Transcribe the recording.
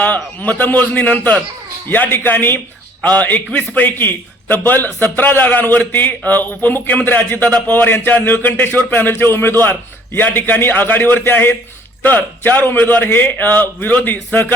मतमोजणीनंतर या ठिकाणी 21 पैकी तब्बल 17 जागांवरती उपमुख्यमंत्री अजितदादा पवार यांच्या निळकंठेश्वर पॅनलचे उमेदवार या ठिकाणी आघाडीवरती आहेत, तर 4 उमेदवार हे विरोधी सहकार.